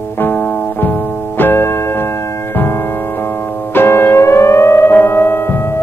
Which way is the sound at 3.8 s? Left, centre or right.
Left.